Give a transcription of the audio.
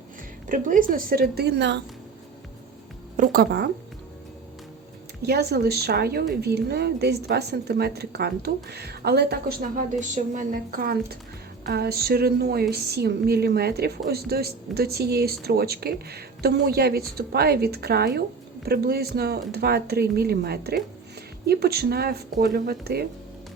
Приблизно середина рукава я залишаю вільною десь 2 см канту, але також нагадую, що в мене кант шириною 7 мм ось до цієї строчки, тому я відступаю від краю приблизно 2-3 мм і починаю вколювати.